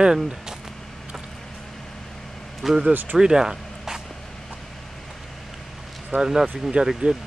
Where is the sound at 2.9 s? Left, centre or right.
Right.